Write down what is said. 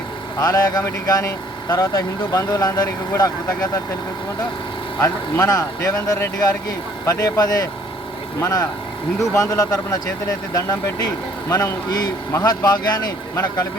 ఆలయ కమిటీకి కానీ తర్వాత హిందూ బంధువులందరికీ కూడా కృతజ్ఞతలు తెలిపించుకుంటూ మన దేవేందర్ రెడ్డి గారికి పదే పదే మన హిందూ బంధువుల తరపున చేతులెత్తి దండం పెట్టి మనం ఈ మహద్భాగ్యాన్ని మనకు కల్పి.